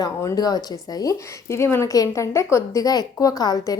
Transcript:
రౌండ్గా వచ్చేసాయి. ఇవి మనకి ఏంటంటే కొద్దిగా ఎక్కువ కాలితేనే.